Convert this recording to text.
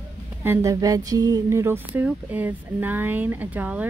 And the veggie noodle soup is $9.